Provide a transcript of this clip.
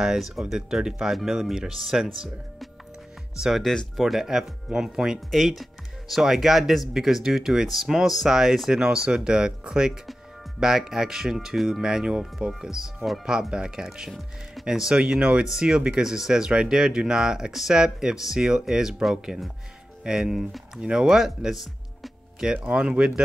Size of the 35mm sensor. So this is for the f1.8. So I got this because due to its small size and also the click back action to manual focus or pop back action. And so you know it's sealed because it says right there, do not accept if seal is broken. And you know what? Let's get on with the